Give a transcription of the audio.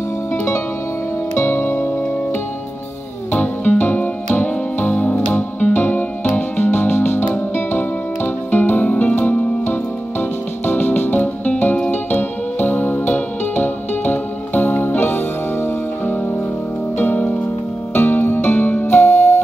(no speech)